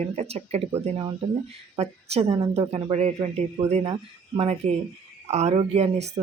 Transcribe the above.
కనుక చక్కటి పుదీనా ఉంటుంది. పచ్చదనంతో కనబడేటువంటి పుదీనా మనకి ఆరోగ్యాన్ని ఇస్తుంది.